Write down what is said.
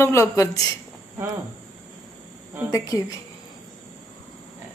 Blog କରିଛି। ହଁ। ଦେଖେଇବି।